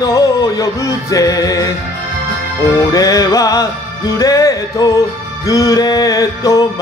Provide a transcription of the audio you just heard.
を呼ぶぜ。俺はグレートグレート。